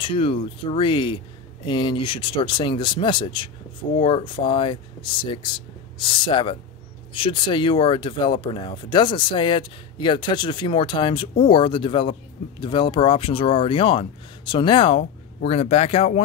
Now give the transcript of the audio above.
2, 3, and you should start seeing this message. 4, 5, 6, 7. Should say you are a developer now. If it doesn't say it, you got to touch it a few more times, or the developer options are already on. So now we're going to back out one.